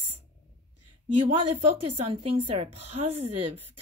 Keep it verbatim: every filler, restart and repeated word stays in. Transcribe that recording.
You want to focus on things that are positive.